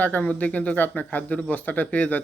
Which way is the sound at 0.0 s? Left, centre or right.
Left.